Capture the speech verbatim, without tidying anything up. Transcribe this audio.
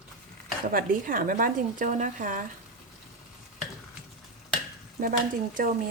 สวัสดีค่ะแม่บ้านจิงโจ้นะคะ แม่บ้านจิงโจ้มี